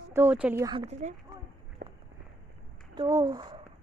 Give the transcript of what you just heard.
तो चलिए हम चलते हैं। तो।